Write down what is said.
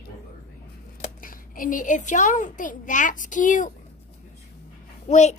And if y'all don't think that's cute, wait.